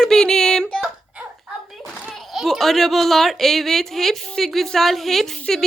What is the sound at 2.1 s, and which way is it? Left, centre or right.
A woman's voice, centre.